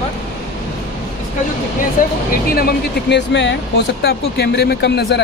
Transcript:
इसका जो थिकनेस है वो 18 mm की थिकनेस में है। हो सकता है आपको कैमरे में कम नज़र आए।